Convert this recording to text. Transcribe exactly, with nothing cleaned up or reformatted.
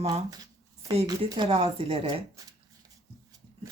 Sevgili terazilere.